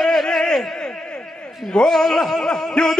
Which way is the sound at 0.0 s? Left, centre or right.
Centre.